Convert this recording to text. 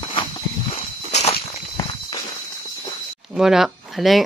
Voilà, Alain.